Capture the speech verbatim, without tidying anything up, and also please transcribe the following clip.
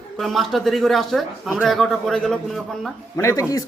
Master দেরি করে আসে, আমরা এগারোটা পরে গেলেও কোনো ব্যাপার না। মানে এতে কি?